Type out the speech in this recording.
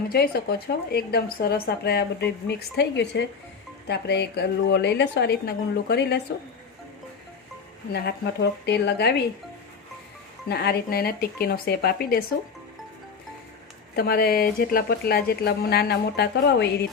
તમે જોઈ શકો છો, એકદમ સરસ આપણે આ બધું મિક્સ થઈ ગયું છે. તો આપણે એક લુઓ લઈ લેશું, આ રીતના ગુંડલું કરી લેશું અને હાથમાં થોડોક તેલ લગાવી અને આ રીતના એને ટિક્કીનો શેપ આપી દેશું. તમારે જેટલા પતલા, જેટલા નાના મોટા કરવા હોય એ રીતે.